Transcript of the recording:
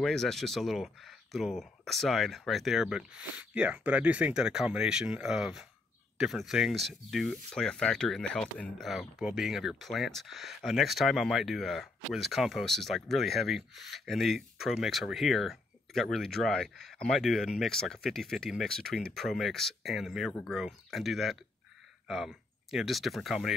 Anyways, that's just a little aside right there. But yeah, but I do think that a combination of different things do play a factor in the health and well-being of your plants. Next time I might do where this compost is like really heavy and the ProMix over here got really dry. I might do a mix, like a 50-50 mix between the ProMix and the Miracle-Gro, and do that, you know, just different combinations.